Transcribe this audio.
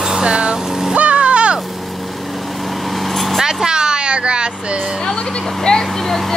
So, whoa! That's how high our grass is. Now look at the comparison right there.